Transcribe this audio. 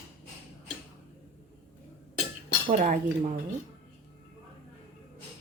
இப்போ ராகி மாவு.